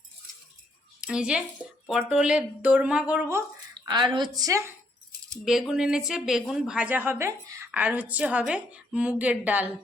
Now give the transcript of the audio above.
এই যে পটলের দোরমা করব, আর হচ্ছে বেগুন এনেছে, বেগুন ভাজা হবে, আর হচ্ছে হবে মুগের ডাল।